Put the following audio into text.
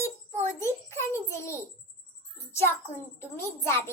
প্রদীপখানি জেলে যখন তুমি যাবে।